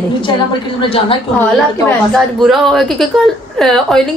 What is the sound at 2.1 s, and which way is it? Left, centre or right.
A woman's voice, centre.